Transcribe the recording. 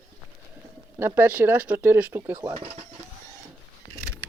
На перший раз 4 штуки хватить.